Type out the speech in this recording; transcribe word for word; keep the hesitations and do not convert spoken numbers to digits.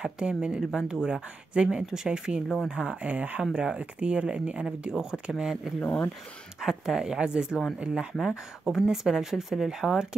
حبتين من البندورة، زي ما أنتم شايفين لونها حمراء كثير، لاني أنا بدي اخذ كمان اللون حتى يعزز لون اللحمة. وبالنسبة للفلفل الحار.